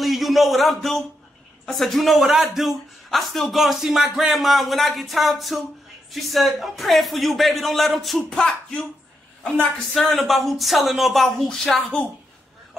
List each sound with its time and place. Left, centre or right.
0.0 s a man's voice: centre